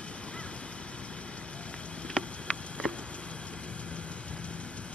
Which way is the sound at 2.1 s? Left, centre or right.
Left.